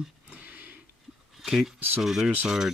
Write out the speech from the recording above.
Okay, so there's our